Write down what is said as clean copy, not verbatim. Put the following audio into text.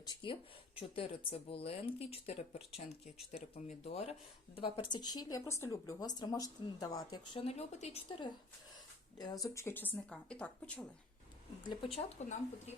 4 цибулинки, 4 перчинки, 4 помідори, 2 перці чилі. Я просто люблю гостре, можете не давати, якщо не любите, і 4 зубчики чесника. І так, почали. Для початку нам потрібно.